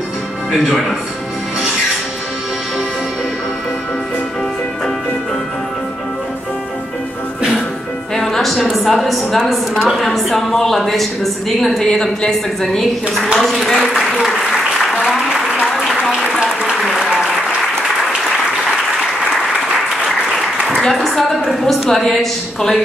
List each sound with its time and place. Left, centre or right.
8.1 s music: centre
8.7 s a woman's voice: centre
13.8 s applause: centre
16.1 s applause: centre
16.8 s applause: centre
20.8 s a woman's voice: centre